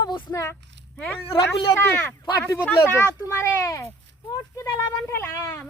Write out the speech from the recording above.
বুঝ না, হ্যাঁ। রাবুলিয়া তুই পার্টি বদলে। তোমারে ফুটকি দিলাম ঠেলাম।